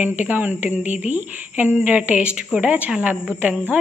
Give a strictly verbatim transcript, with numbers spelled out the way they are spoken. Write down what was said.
గా ఉంటుంది ఇది. అండ్ టేస్ట్ కూడా చాలా అద్భుతంగా.